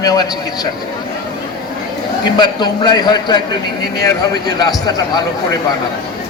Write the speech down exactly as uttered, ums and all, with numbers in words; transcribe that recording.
আমার চিকিৎসা করব, কিংবা তোমরাই হয়তো একজন ইঞ্জিনিয়ার হবে যে রাস্তাটা ভালো করে বানাবে।